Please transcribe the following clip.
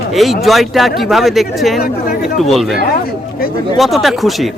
এই জয়টা কিভাবে দেখছেন একটু বলবেন, কতটা খুশি?